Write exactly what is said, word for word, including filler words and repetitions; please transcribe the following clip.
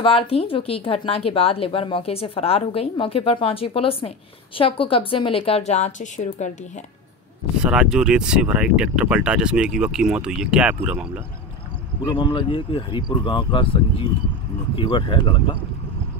सवार थी, जो कि घटना के बाद लेबर मौके से फरार हो गई। मौके पर पहुंची पुलिस ने शव को कब्जे में लेकर जांच शुरू कर दी है। सर, आज जो रेत से भरा एक ट्रैक्टर पलटा जिसमें एक युवक की मौत हुई है, क्या है पूरा मामला? पूरा मामला ये है कि हरीपुर गांव का संजीव केवट है लड़का।